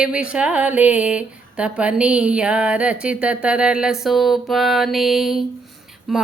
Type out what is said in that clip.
విశాలే తపనీయా Rachitha Tarala సోపానే.